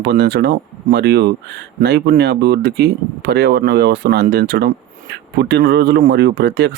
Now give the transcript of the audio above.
పెంపొందించడం మరియు నైపుణ్యాభివృద్ధికి పర్యావరణ వ్యవస్థను అందించడం, పుట్టినరోజులు మరియు ప్రత్యేక.